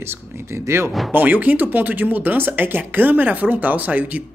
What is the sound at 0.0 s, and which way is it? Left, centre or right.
Speech, right.